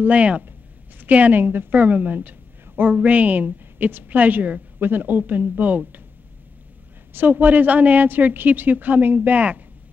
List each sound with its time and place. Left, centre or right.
0.0 s a woman's voice: right
7.2 s a woman's voice: right